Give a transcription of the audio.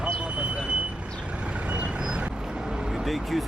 Günde 200.